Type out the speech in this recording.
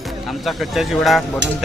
आमचा कच्चा चिवडा बनवून.